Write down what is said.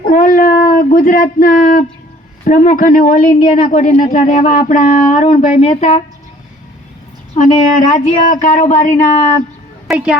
All ગુજરાતના પ્રમુખ અને ઓલ ઇન્ડિયાના કોર્ડિનેટર એવા આપણા અરુણભાઈ મહેતા અને રાજ્ય કારોબારીના કે.